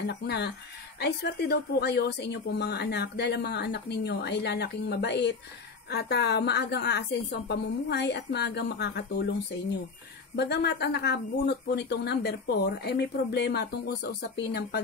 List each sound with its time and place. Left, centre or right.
0.0 s speech: left
10.3 s speech: left